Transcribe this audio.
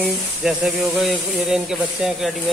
जैसे भी होगा। ये इनके बच्चे हैं।